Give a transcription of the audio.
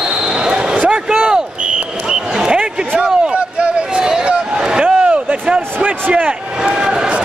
Circle! Hand control! No, that's not a switch yet.